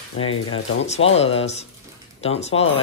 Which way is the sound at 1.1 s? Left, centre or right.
Centre.